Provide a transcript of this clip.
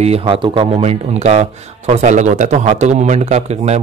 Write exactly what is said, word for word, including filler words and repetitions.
हाथों का मूवमेंट उनका थोड़ा सा अलग होता है। तो हाथों का मूवमेंट का आपको करना है।